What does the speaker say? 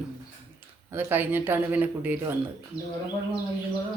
അത് കഴിഞ്ഞിട്ടാണ് പിന്നെ കുടിയിൽ വന്നത്.